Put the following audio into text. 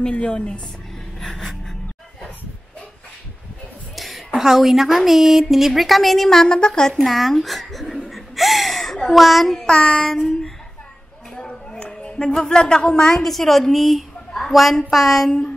Milyones. Nakauwi na kami. Nilibre kami ni Mama Baket ng one pan. Nagva-vlog ako, ma. Hindi si Rodney. One pan.